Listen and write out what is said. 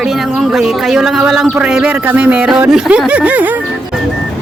Sabi ng unggoy, kayo lang ang walang forever, kami meron.